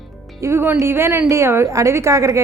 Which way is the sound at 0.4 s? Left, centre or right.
Right.